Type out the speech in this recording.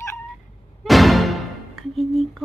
鍵に行こ。